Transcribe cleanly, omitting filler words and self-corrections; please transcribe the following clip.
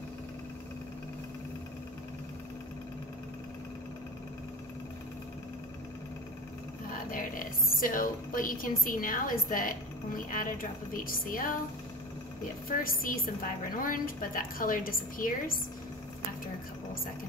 There it is. So what you can see now is that when we add a drop of HCl, we at first see some vibrant orange, but that color disappears after a couple seconds.